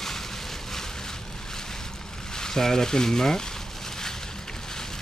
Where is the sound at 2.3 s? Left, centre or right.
Centre.